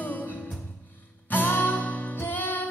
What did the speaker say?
I'll never.